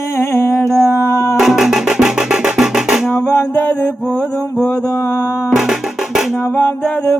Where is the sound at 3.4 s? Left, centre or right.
Left.